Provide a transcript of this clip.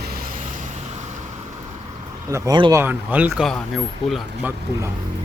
એટલે ભળવા ને હલકા ને એવું ફૂલા ને બાગફૂલા.